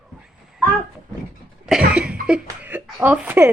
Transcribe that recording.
Aferin.